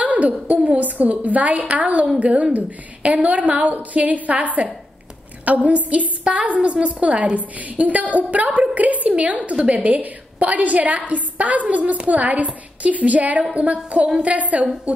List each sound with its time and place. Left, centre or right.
0.0 s a woman's voice: right